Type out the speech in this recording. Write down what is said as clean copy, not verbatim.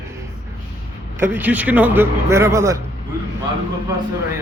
Tabii 2-3 gün oldu. Merhabalar. Buyurun, mavi kot varsa ben.